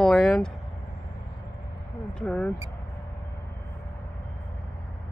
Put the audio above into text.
Land. Turn.